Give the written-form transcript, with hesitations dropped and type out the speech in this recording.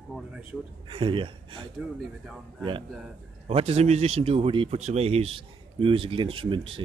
More than I should. Yeah. I do leave it down. Yeah. And, What does a musician do when he puts away his musical instrument?